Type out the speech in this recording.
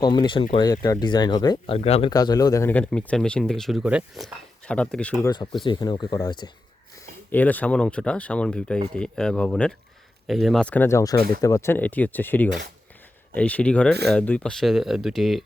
Combination করে একটা design হবে। আর গ্রামের কাজ হলেও দেখেন এখানে মিক্সার মেশিন থেকে শুরু করে শাটার থেকে শুরু করে সব কিছু এখানে ওকে করা হয়েছে। এই হলো সামন অংশটা, সামন ভিউটা এটি ভবনের। এই যে মাঝখানে যে অংশটা দেখতে পাচ্ছেন এটি হচ্ছে সিঁড়িঘর। এই সিঁড়িঘরের দুই পাশে দুটি